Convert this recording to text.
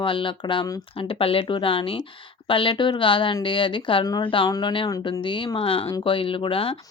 వాళ్ళు అక్కడ అంటే పల్లెటూరా అని. పల్లెటూరు కాదండి, అది కర్నూలు టౌన్లోనే ఉంటుంది మా ఇంకో ఇల్లు కూడా.